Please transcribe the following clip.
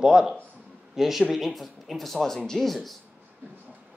Bible. You should be emphasizing Jesus.